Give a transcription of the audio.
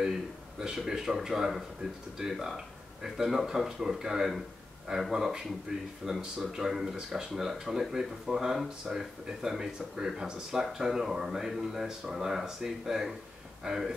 There should be a strong driver for people to do that. If they're not comfortable with going, one option would be for them to sort of join in the discussion electronically beforehand. So if their meetup group has a Slack channel or a mailing list or an IRC thing, if